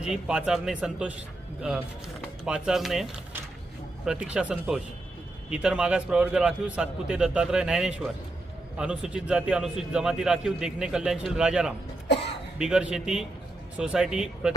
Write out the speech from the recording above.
जी पाचारणे संतोष, पाचारणे प्रतीक्षा संतोष. इतर मागास प्रवर्ग राखीव सातपुते दत्तात्रय ज्ञानेश्वर. अनुसूचित जाती अनुसूचित जमाती राखीव देखणे कल्याणशील राजाराम. बिगर शेती सोसायटी.